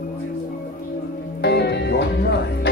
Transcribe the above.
Your mind.